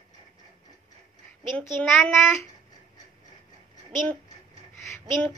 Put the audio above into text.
bin Kinanah bin.